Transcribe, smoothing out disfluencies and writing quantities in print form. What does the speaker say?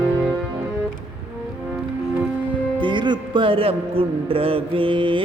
திருப்பரம் குன்றவே.